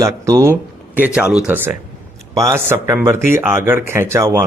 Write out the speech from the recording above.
લાગતું કે ચાલુ થશે. 5 સપ્ટેમ્બરથી આગળ ખેંચાવવાનું.